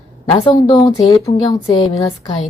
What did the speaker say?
나성동 제1풍경채 위너스카이.